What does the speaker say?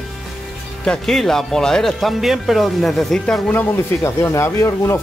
Que aquí las voladeras están bien, pero necesita algunas modificaciones. Ha habido algunos